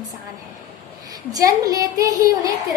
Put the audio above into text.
इंसान है। जन्म लेते ही उन्हें।